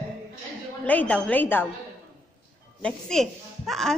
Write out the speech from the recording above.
Lay down, lay down. Lexi, taas.